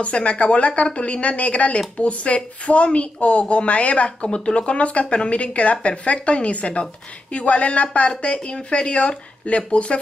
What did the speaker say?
Se me acabó la cartulina negra, le puse foamy o goma eva, como tú lo conozcas, pero miren, queda perfecto y ni se nota. Igual en la parte inferior le puse